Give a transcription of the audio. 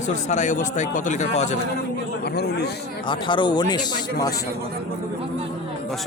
বাছুর ছাড়াই অবস্থায় কত লিটার পাওয়া যাবে? 18-19। 18-19, মাশাআল্লাহ। দর্শক।